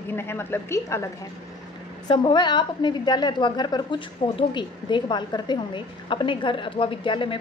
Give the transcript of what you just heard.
भिन्न है, मतलब कि अलग है। संभव है आप अपने विद्यालय अथवा घर पर कुछ पौधों की देखभाल करते होंगे। अपने घर अथवा विद्यालय में।